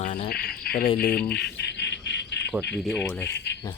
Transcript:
มานะ ก็เลยลืม กดวิดีโอเลยนะ